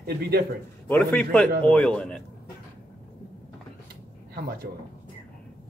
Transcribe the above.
It'd be different. What if we put oil in it? How much oil?